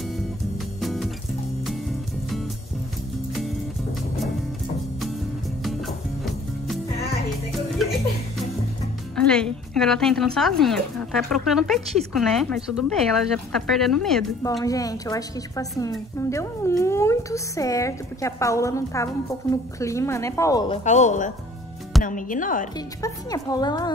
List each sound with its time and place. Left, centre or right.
0.7 s music: centre
5.6 s music: centre
9.1 s a woman's voice: centre
20.8 s speech: left
22.8 s a woman's voice: centre